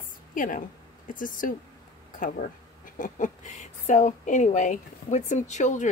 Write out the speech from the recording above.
You know, it's a soup cover. So anyway, with some children.